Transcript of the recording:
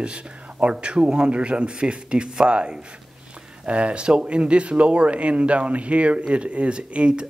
Or 255. So in this lower end down here, it is 8